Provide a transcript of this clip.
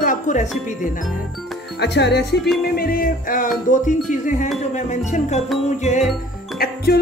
आपको रेसिपी देना है। अच्छा, रेसिपी में मेरे 2-3 चीज़ें हैं जो मैं मेंशन कर दूँ। ये एक्चुअल।